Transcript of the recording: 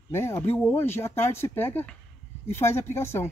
Né? Abriu hoje, à tarde você pega e faz a aplicação.